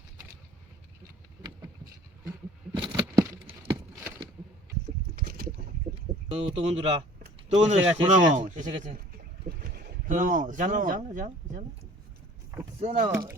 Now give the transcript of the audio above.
তো বন্ধুরা, তো বন্ধুরা, সোনা মাছ। এসে গেছে। সোনা মাছ, জানো জানো জানো জানো। সোনা মাছ।